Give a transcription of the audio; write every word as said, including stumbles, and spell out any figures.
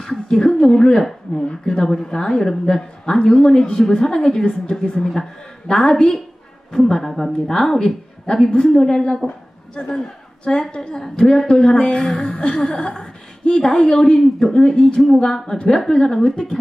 이렇게 흥이 올라요. 네, 그러다 보니까 여러분들 많이 응원해 주시고 사랑해 주셨으면 좋겠습니다. 나비 품바라고 합니다. 우리 나비 무슨 노래 하려고? 저는 조약돌 사랑. 조약돌 사랑. 네. 이 나이가 어린 이 중모가 조약돌 사랑 어떻게